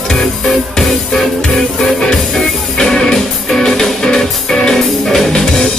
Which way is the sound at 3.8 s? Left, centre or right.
Centre.